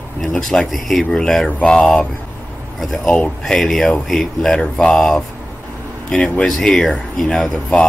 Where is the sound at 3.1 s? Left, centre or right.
Centre.